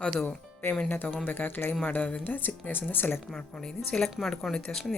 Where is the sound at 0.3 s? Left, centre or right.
Left.